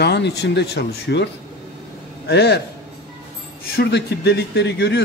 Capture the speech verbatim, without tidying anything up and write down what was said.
Yağın içinde çalışıyor. Eğer şuradaki delikleri görüyorsanız.